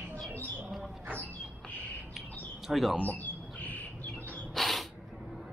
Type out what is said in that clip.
吃一个吗？